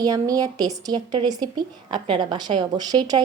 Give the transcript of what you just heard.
Yummy আর tasty একটা recipe, আপনারা বাসায় অবশ্যই ট্রাই।